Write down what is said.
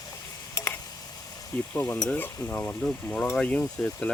இப்போ வந்து நான் வந்து மிளகாயும் சேர்த்தல.